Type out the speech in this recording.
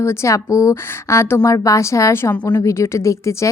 হচ্ছে আপু তোমার বাসার সম্পূর্ণ ভিডিওটা দেখতে চাই।